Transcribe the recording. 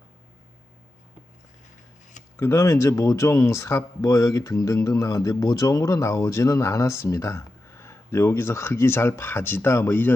그 다음에 이제 모종, 삽, 뭐 여기 등등등 나왔는데 모종으로 나오지는 않았습니다. 여기서 흙이 잘 파지다 뭐 이런.